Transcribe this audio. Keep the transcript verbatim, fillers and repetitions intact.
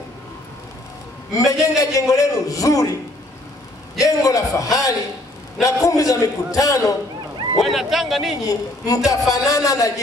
Mmejenga jengo lenu zuri, jengo la fahari na kumbi za mikutano. Wanatanga ninyi mtafanana na.